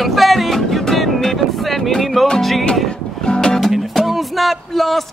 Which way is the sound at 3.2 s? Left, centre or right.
Centre.